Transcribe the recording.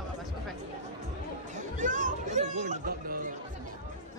My school friend. Go in the.